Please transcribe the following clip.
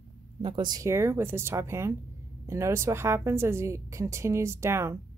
Knuckles here with his top hand, and notice what happens as he continues down.